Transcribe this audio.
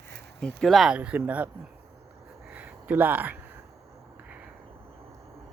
นี่จุฬาก็ขึ้นนะครับ จุฬา